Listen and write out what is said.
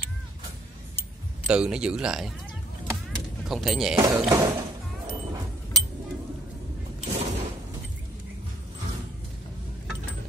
Từ nó giữ lại, không thể nhẹ hơn.